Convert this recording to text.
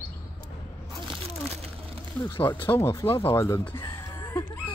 Looks like Tom off Love Island.